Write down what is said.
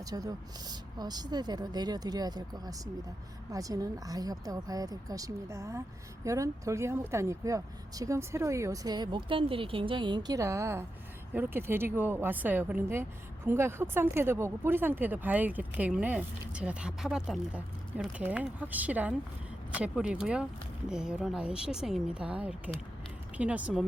저도 시대대로 내려드려야 될 것 같습니다. 마진은 아예 없다고 봐야 될 것입니다. 이런 돌기 화목단이 있고요. 지금 새로 요새 목단들이 굉장히 인기라 이렇게 데리고 왔어요. 그런데 분과 흙 상태도 보고 뿌리 상태도 봐야 하기 때문에 제가 다 파봤답니다. 이렇게 확실한 제뿌리고요. 네, 이런 아이 실생입니다. 이렇게 비너스.